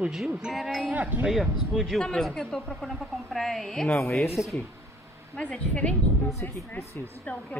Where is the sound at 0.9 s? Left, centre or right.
Right.